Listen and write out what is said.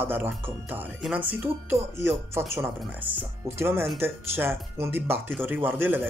Da raccontare. Innanzitutto io faccio una premessa. Ultimamente c'è un dibattito riguardo il live.